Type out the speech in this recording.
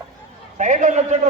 సైడ్లో నుంచోండి.